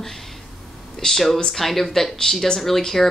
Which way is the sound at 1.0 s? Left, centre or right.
Left.